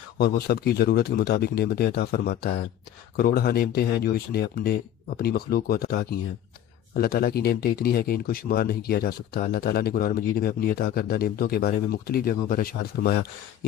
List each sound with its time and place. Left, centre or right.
0.2 s speech: left